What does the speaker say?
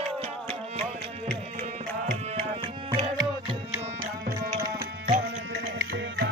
(no speech)